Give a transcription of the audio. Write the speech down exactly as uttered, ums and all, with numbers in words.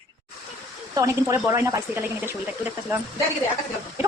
তো অনেকদিন পরে বড় আয়না পাইছি, এটা লেগে নিজের শরীরটা একটু দেখতেছিলাম। একটু।